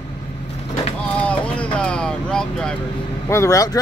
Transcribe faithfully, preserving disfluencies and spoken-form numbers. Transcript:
Uh, one of the route drivers. One of the route drivers?